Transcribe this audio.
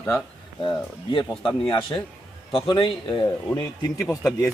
বিয়ের প্রস্তাব নিয়ে আসে, তখনই উনি তিনটি প্রস্তাব দিয়ে।